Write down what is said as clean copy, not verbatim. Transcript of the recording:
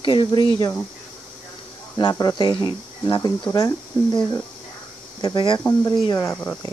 Que el brillo la protege. La pintura de pega con brillo la protege.